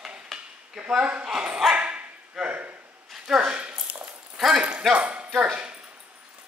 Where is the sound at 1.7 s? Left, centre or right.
Right.